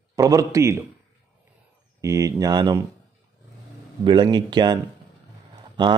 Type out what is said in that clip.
പ്രവൃത്തിയിലും ഈ ജ്ഞാനം വിളങ്ങിക്കാൻ.